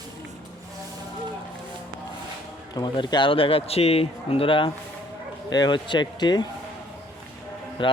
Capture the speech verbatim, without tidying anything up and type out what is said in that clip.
তোমাদেরকে আরও দেখাচ্ছি বন্ধুরা, এ হচ্ছে একটি।